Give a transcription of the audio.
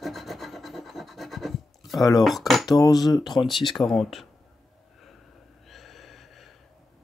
Alors, 14, 36, 40.